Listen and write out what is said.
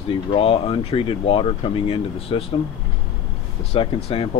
The raw untreated water coming into the system. The second sample.